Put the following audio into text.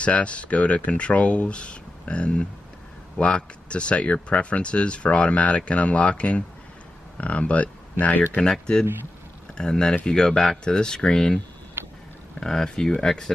Go to controls and lock to set your preferences for automatic and unlocking. But now you're connected. And then if you go back to this screen, if you exit